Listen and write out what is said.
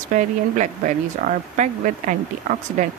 Raspberry and blackberries are packed with antioxidants.